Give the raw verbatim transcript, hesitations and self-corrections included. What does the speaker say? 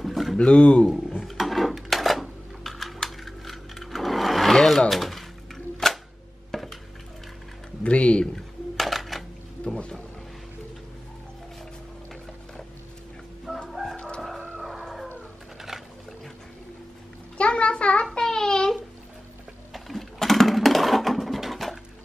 Blue, yellow, green. Tomato. Jangan sa atin.